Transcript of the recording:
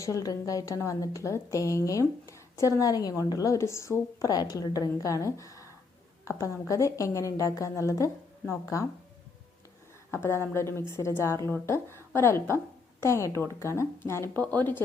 ഡ്രിങ്കായിട്ടാണ് വന്നിട്ടുള്ളത്. തേങ്ങയും ചെറുനാരങ്ങയും കൊണ്ടുള്ള ഒരു സൂപ്പറായിട്ടുള്ള ഡ്രിങ്കാണ്. അപ്പോൾ നമുക്കത് എങ്ങനെ ഉണ്ടാക്കുക എന്നുള്ളത് നോക്കാം. അപ്പോൾ അതാ നമ്മളൊരു മിക്സിയുടെ ജാറിലോട്ട് ഒരല്പം തേങ്ങ ഇട്ട് കൊടുക്കുകയാണ്. ഞാനിപ്പോൾ ഒരു